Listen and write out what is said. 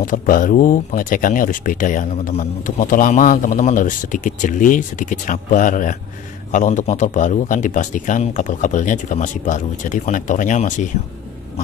Motor baru pengecekannya harus beda ya teman-teman. Untuk motor lama teman-teman harus sedikit jeli, sedikit sabar ya. Kalau untuk motor baru kan dipastikan kabel-kabelnya juga masih baru, jadi konektornya masih